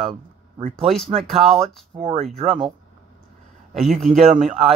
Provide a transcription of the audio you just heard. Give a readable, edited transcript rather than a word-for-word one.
Replacement collets for a Dremel, and you can get them